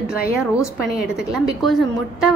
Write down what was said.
ட்ரையாக ரோஸ்ட் பண்ணி எடுத்துக்கலாம். Because முட்டை